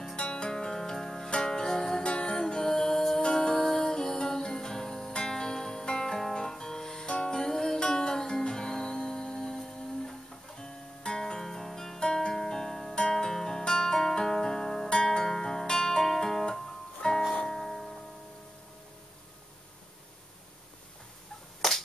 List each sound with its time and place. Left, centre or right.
0.1 s music: left
0.5 s music: centre
2.0 s music: left
2.5 s music: left
6.1 s music: centre
7.1 s music: left
17.0 s music: left
17.5 s music: centre
21.6 s finger snapping: centre